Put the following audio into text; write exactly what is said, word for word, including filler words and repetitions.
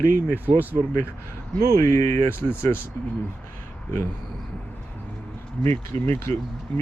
Калійних, фосфорних. Ну і якщо це с- е, мік, мік,